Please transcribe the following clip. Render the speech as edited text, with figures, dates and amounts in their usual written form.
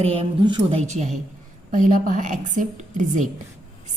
पर्यायामधून शोधायची आहे. पहिला पहा, ॲक्सेप्ट, रिजेक्ट.